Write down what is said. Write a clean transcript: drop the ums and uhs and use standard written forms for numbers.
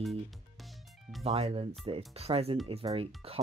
The violence that is present is very